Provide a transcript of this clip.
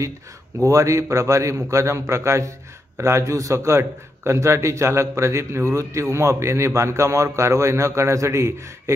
गोवारी, प्रभारी मुकादम प्रकाश राजू सकट, कंत्राटी चालक प्रदीप निवृत्ती उमप यांनी बांधकामावर कारवाई न करण्यासाठी.